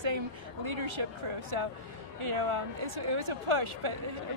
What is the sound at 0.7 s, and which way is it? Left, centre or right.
Speech, right.